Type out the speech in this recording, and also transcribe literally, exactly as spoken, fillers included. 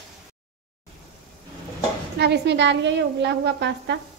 अब इसमें डालिए ये उबला हुआ पास्ता।